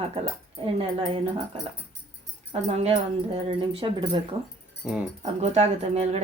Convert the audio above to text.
ಹಾಕಲ್ಲ, ಎಣ್ಣೆ ಎಲ್ಲ ಏನೂ ಹಾಕಲ್ಲ. ಅದನ್ನ ಹಂಗೆ 1-2 ನಿಮಿಷ ಬಿಡಬೇಕು. ಅದು ಗೊತ್ತಾಗುತ್ತೆ ಮೇಲ್ಗಡೆ.